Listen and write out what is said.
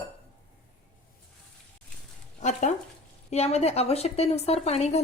आता यामध्ये आवश्यकतेनुसार पाणी घालून.